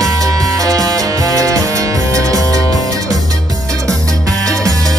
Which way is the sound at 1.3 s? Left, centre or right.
Right.